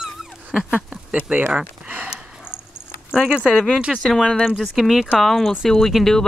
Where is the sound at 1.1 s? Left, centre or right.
Right.